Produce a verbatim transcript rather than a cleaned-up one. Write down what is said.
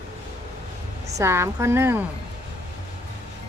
สามข้อหนึ่ง